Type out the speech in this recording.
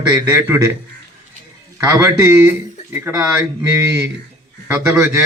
Day to day. కాబట్టి ఇక్కడ మీ పెద్దలు.